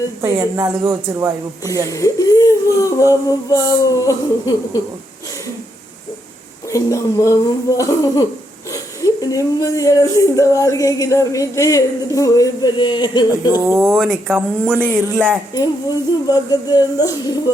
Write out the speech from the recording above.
இப்போ என்ன அழுக வச்சிருவா இவ, இப்படி அழுகு. மாமாவும் பாவம், எங்க அம்மாவும் பாவம். நிம்மதியான இந்த வாழ்க்கைக்கு நான் வீட்டிலே இருந்துட்டு போயிருப்பேனே. ஐயோ, நீ கம்முன்னு இருல. என் புருஷன் பக்கத்துல இருந்தா.